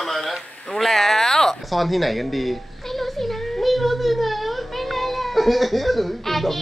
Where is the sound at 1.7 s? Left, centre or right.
Centre.